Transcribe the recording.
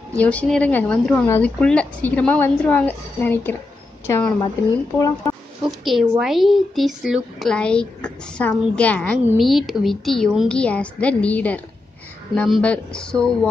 யோசிச்சுன்னு இருங்க, வந்துடுவாங்க. அதுக்குள்ளே சீக்கிரமாக வந்துடுவாங்க நினைக்கிறேன். சரி, நம்ம அடுத்த மீன் போகலாம். Okay, why this look like some gang meet with Yoongi as the leader member? So.